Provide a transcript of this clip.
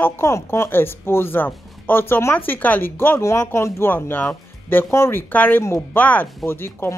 Come expose am. Automatically, God wan come do am now. Dem come recarry Mohbad body come.